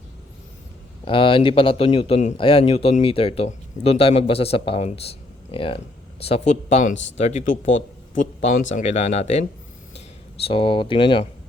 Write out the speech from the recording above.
Hindi pala to Newton. Ayan, Newton meter to. Doon tayo magbasa sa pounds. Ayan. Sa foot pounds. 32 foot pounds ang kailangan natin. So, tingnan nyo.